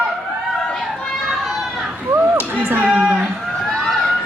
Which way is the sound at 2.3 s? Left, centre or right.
Right.